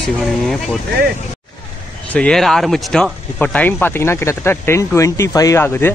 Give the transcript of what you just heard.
சிவனே போட்டு. ஸோ ஏற ஆரம்பிச்சிட்டோம். இப்போ டைம் பார்த்தீங்கன்னா கிட்டத்தட்ட 10:25 ஆகுது.